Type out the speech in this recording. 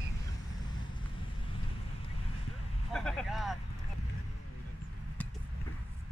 Oh my God.